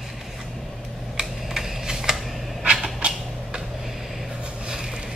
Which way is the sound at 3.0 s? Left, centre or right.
Right.